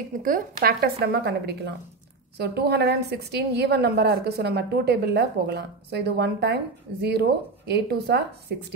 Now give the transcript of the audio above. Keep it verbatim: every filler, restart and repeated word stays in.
இதுக்கு ஃபேக்டர்ஸ் நம்ம கண்டுபிடிக்கலாம். So two hundred and sixteen even நம்பராக இருக்குது. ஸோ நம்ம டூ டேபிளில் போகலாம். ஸோ இது one time zero eight two are sixteen.